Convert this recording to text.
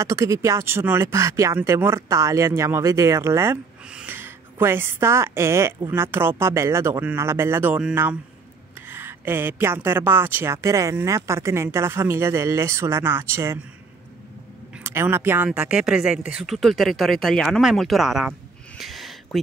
Dato che vi piacciono le piante mortali, andiamo a vederle. Questa è una tropa bella donna, la bella donna. Pianta erbacea perenne appartenente alla famiglia delle Solanacee. È una pianta che è presente su tutto il territorio italiano, ma è molto rara.